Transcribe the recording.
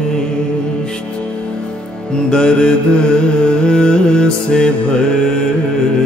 दर्द से भर।